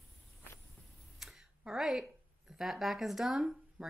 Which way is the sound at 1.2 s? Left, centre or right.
Centre.